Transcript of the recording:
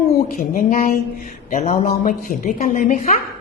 งูเขียนยังไง เดี๋ยวเราลองมาเขียนด้วยกันเลยไหมคะ